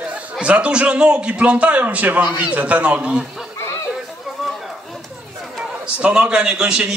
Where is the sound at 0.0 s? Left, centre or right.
Right.